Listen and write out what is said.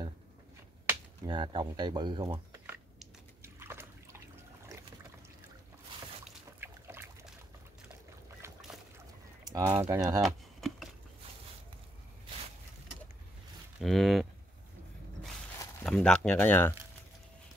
Nhà trồng cây bự không à. Đó, cả nhà thấy không? Ừ. Đậm đặc nha cả nhà.